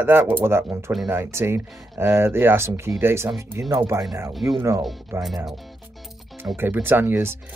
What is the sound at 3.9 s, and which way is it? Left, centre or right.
Speech, right.